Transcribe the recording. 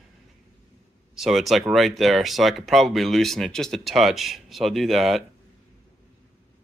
So it's like right there. So I could probably loosen it just a touch. So I'll do that.